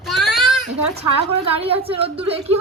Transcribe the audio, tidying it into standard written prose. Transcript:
এখানে ছায়া করে দাঁড়িয়ে আছে রোদ্দুরে, কি।